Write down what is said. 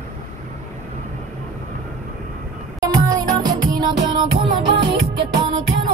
Made in Argentina, que no cunda el país, que esta noche no.